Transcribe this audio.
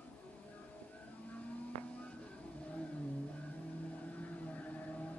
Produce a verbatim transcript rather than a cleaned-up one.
(no speech)